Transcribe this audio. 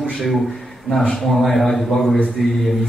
Slušaju naš online radio Blagovesti i emisiju.